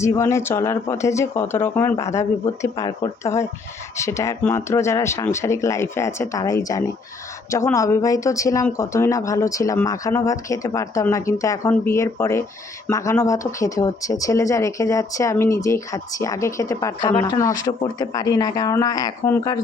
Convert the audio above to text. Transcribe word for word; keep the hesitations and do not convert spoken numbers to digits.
জীবনে চলার পথে যে কত রকমের বাধা বিপত্তি পার করতে হয়, সেটা একমাত্র যারা সাংসারিক লাইফে আছে তারাই জানে। যখন অবিবাহিত ছিলাম কতই না ভালো ছিলাম, মাখানো ভাত খেতে পারতাম না, কিন্তু এখন বিয়ের পরে মাখানো ভাতও খেতে হচ্ছে। ছেলে যা রেখে যাচ্ছে আমি নিজেই খাচ্ছি, আগে খেতে পারতাম না। খাবারটা নষ্ট করতে পারি না, কেননা এখনকার।